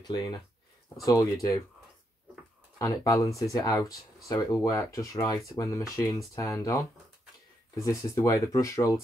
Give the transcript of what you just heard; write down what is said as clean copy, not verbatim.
Cleaner. That's all you do. And it balances it out so it will work just right when the machine's turned on, because this is the way the Brushroll